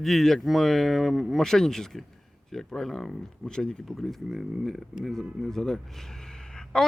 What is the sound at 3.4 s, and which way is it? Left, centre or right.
Speech, centre.